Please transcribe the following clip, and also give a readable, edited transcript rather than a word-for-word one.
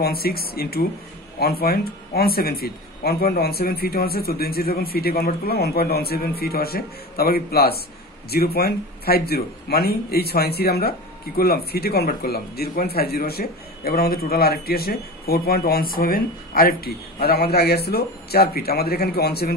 16 into 1.17 feet. 1.17 feet আসে। 14 ইঞ্চি যখন ফিটে কনভার্ট করলাম, 1.17 ফিট আসে। তারপর কি প্লাস 0.50, মানে এই 6 ইঞ্চির আমরা কি করলাম? ফিটে কনভার্ট করলাম, 0.50 আসে। এবার আমাদের টোটাল আরএফটি আসে 4.17 আরএফটি। আর আমাদের আগে আসছিল 4 ফিট, আমাদের এখানে কি 17।